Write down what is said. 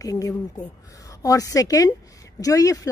उनको। और सेकंड, जो ये।